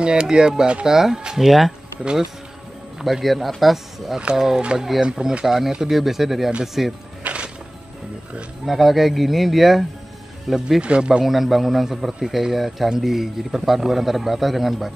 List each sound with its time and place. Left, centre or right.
0.0 s a man's voice: right
1.3 s a man's voice: centre
3.0 s a man's voice: centre
7.2 s music: right
8.6 s speech: centre
10.8 s speech: right
11.2 s a man's voice: centre